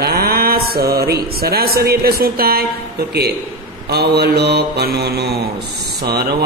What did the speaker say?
સરાસરી. સરાસરી એટલે શું થાય? તો કે અવલોકનોનો સરવાળો.